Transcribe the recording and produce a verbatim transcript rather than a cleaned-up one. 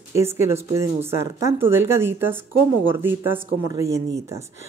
Es que los pueden usar tanto delgaditas como gorditas como rellenitas.